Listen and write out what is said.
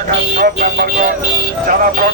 সব মেম্বারগণ যারা।